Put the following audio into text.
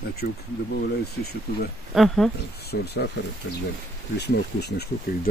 Чесночок добавляется еще туда. Ага. Соль, сахар и так далее. Весьма вкусная штука. И